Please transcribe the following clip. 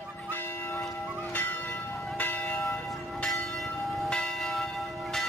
(no speech)